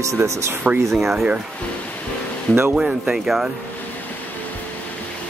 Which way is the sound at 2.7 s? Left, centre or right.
Centre.